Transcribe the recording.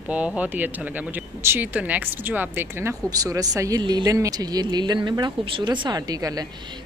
बहुत ही अच्छा लगा मुझे। जी तो नेक्स्ट जो आप देख रहे हैं ना खूबसूरत सा, ये लीलन में, ये लीलन में बड़ा खूबसूरत सा आर्टिकल है।